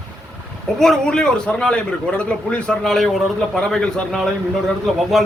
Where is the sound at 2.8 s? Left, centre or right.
Centre.